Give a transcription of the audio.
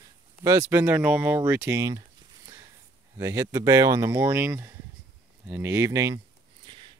But it's been their normal routine. They hit the bale in the morning, in the evening.